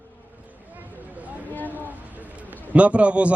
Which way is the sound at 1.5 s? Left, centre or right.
Left.